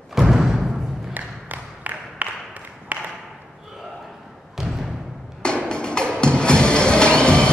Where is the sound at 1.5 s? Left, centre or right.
Right.